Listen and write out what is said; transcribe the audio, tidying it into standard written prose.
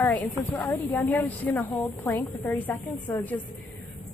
All right, and since we're already down here, we're just gonna hold plank for 30 seconds. So just